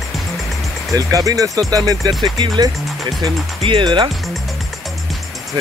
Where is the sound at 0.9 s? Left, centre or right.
Right.